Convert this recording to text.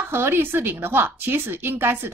合力是0的话，其实应该是。